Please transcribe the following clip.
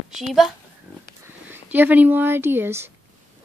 Sheba? Do you have any more ideas?